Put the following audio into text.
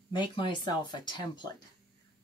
Make myself a template.